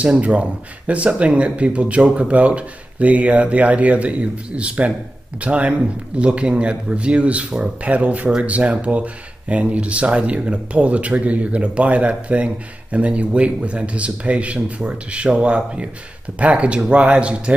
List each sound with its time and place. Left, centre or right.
0.0 s speech: right